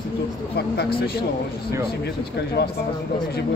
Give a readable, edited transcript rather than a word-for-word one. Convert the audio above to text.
To fakt tak sešlo, že si myslím, že teďka, když vás tam vezmu, že bude.